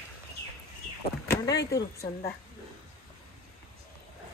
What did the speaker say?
এই তো রূপচন্দা।